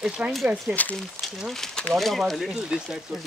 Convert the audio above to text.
It's trying to escape since, you know, a lot of us. A little this side. So.